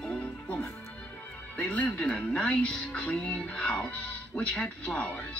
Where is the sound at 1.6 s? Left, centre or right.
Centre.